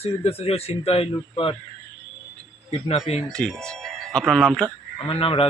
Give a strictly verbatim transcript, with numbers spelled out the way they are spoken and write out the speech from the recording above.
উদ্দেশ্য ছিল ছিনতাই, লুটপাট, কিডন্যাপিং। ঠিক আছে, আপনার নামটা? আমার নাম রাজ।